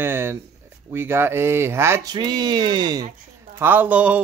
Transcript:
And we got a Hattrem. Holo.